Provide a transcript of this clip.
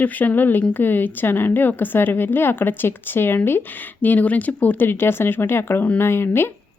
డిస్క్రిప్షన్లో లింక్ ఇచ్చానండి, ఒకసారి వెళ్ళి అక్కడ చెక్ చేయండి. దీని గురించి పూర్తి డీటెయిల్స్ అనేటువంటి అక్కడ ఉన్నాయండి.